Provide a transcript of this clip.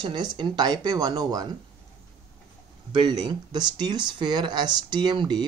Is in Taipei 101 building, the steel sphere as TMD.